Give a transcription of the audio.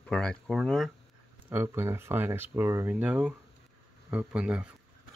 Upper right corner, open a File Explorer window, open the